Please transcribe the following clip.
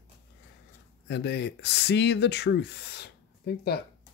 And a See the Truth. I think that